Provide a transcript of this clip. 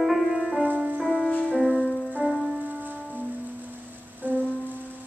(no speech)